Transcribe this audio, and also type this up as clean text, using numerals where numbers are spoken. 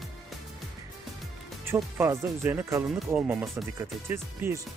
Çok fazla üzerine kalınlık olmamasına dikkat edeceğiz. Bir